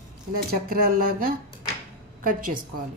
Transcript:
ఇలా చక్రాల్లాగా కట్ చేసుకోవాలి.